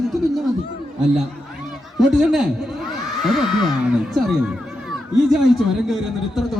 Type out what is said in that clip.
എനിക്ക് പിന്നെ മതി. അല്ല പൊട്ടിച്ചണ്ടേ? അത് അടിയാണ് ഇച്ചറിയത്. ഈ ജായി ചുരം കയറി എന്നിട്ട് ഇത്ര.